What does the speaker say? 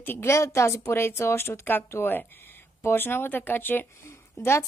Гледат тази поредица още откакто е почнала, така че да.